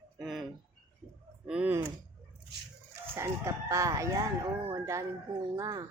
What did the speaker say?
Saan ka pa? Ayan, oh, ang daming bunga.